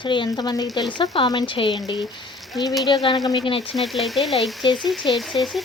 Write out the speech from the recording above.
ఎంతమందికి తెలుసో కామెంట్ చేయండి. ఈ వీడియో కనుక మీకు నచ్చినట్లయితే లైక్ చేసి, షేర్ చేసి.